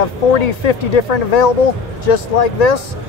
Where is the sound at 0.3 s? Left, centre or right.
Left.